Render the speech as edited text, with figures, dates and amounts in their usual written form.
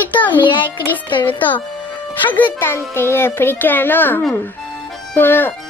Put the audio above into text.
と未来クリスタルとハグタンっていうプリキュアのもの。